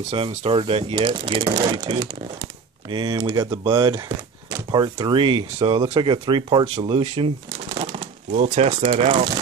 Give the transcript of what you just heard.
So I haven't started that yet, getting ready to. And we got the Bud part 3. So it looks like a 3-part solution. We'll test that out.